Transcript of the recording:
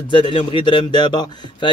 تزاد عليهم غير درهم دابا.